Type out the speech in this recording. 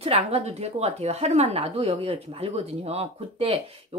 안 가도 될 것 같아요. 하루만 놔도 여기가 이렇게 말거든요. 그때.